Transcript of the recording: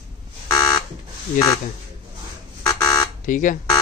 ये देखें, ठीक है।